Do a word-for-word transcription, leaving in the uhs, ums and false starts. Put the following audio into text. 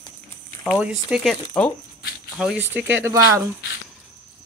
Hold your stick at, oh, hold your stick at the bottom.